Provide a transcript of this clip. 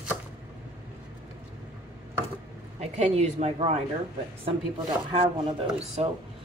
I can use my grinder, but some people don't have one of those, so.